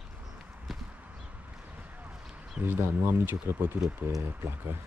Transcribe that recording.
Deci da, nu am nicio crăpătură pe placă.